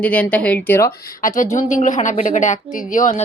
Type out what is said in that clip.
ಅಂತ ಹೇಳ್ತಿರೋ ಅಥವಾ ಜೂನ್ ತಿಂಗಳು ಹಣ ಬಿಡುಗಡೆ ಆಗ್ತಿದೆಯೋ ಅನ್ನೋದು.